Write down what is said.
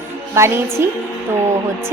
বানিয়েছি। তো হচ্ছে।